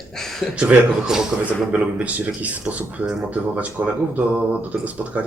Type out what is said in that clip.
Czy wy jako wychowankowie Zagłębia Lubin będziecie w jakiś sposób motywować kolegów do tego spotkania?